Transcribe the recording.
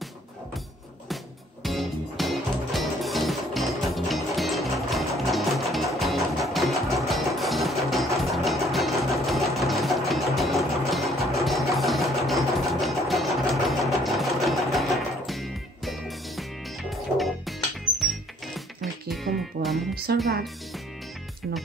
Aquí, como podemos observar, no.